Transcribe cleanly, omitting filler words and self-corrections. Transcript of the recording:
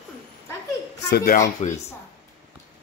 Sit down, please.